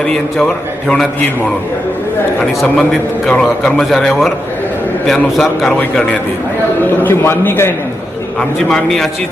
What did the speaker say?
यांच्यावर ठेवण्यात येईल म्हणून आणि संबंधित कर्मचाऱ्यावर त्यानुसार कारवाई करण्यात येईल. तुमची मागणी काय नाही? आमची मागणी अशीच.